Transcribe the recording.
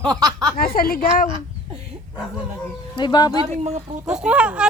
Nasa ligaw. Nasa lagi. May baboy. Ang daming mga prutas Kukuha. dito.